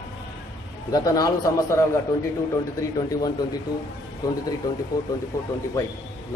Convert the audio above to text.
గత 4 సంవత్సరాలుగా 22, 23, 21, 22, 23, 24, 24, 25.